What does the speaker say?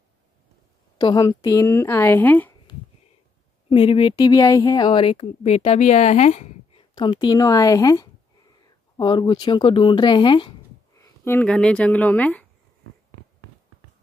तो हम तीन आए हैं, मेरी बेटी भी आई है और एक बेटा भी आया है। तो हम तीनों आए हैं और गुच्छियों को ढूंढ रहे हैं इन घने जंगलों में।